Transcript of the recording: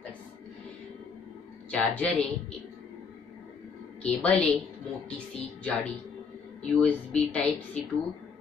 बस चार्जर है, केबल है मोटी सी जाड़ी, USB type C to.